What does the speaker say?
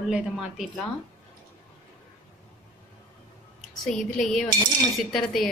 இதை மாற்றிடலாம். ஸோ இதுலேயே வந்து நம்ம சித்தரத்தை